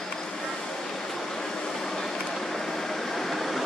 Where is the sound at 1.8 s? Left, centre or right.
Centre.